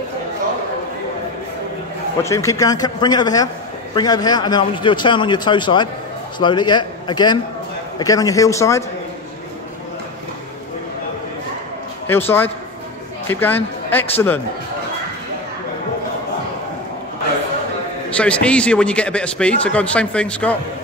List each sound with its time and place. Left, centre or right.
2.2 s a man's voice: centre
12.1 s a man's voice: centre
18.1 s speech: centre